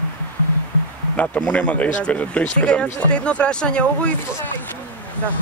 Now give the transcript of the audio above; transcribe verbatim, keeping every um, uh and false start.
Натаму нема да испеда, да испеда. Сега јас уште едно прашање, овој Да.